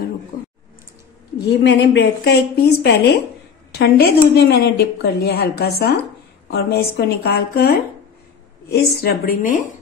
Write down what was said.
रुको, ये मैंने ब्रेड का एक पीस पहले ठंडे दूध में मैंने डिप कर लिया हल्का सा, और मैं इसको निकाल कर इस रबड़ी में।